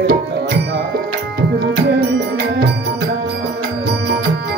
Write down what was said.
आता।